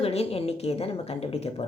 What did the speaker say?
எண்ணிக்கையை தான் நம்ம கண்டுபிடிக்க போகிறோம்.